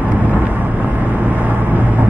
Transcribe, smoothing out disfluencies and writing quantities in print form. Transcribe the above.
(no speech)